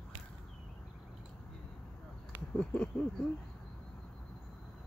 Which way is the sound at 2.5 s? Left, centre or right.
Centre.